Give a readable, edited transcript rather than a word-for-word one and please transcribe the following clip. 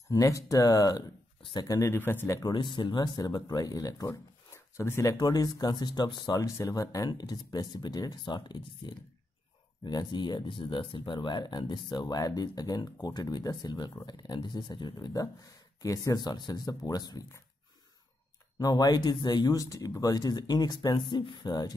Next, secondary reference electrode is silver silver chloride electrode. So this electrode is consist of solid silver and it is precipitated salt AgCl. You can see here this is the silver wire, and this wire is again coated with the silver chloride, and this is saturated with the KCl salt. So this is a porous wick. Now why it is used? Because it is inexpensive. It